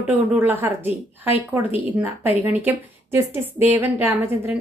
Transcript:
ക്കൊണ്ടുള്ള ഹർജി ഹൈക്കോടതി ഇന്ന് പരിഗണിക്കും. ജസ്റ്റിസ് ദേവൻ രാമചന്ദ്രൻ.